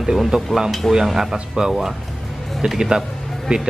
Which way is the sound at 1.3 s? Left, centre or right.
Right.